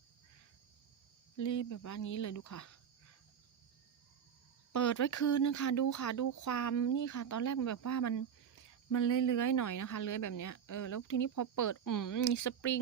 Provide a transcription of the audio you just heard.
รีบแบบว่านี้เลยดูค่ะ เปิดไว้คืนนึงค่ะ ดูค่ะ ดูความนี่ค่ะ ตอนแรกมันแบบว่ามันเลื้อยๆหน่อยนะคะเลื้อยแบบเนี้ยเออแล้วทีนี้พอเปิดมีสปริง